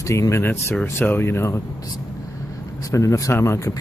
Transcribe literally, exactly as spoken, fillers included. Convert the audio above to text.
fifteen minutes or so, you know, just spend enough time on computer.